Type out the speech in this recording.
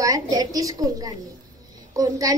That is Konkani. Konkani.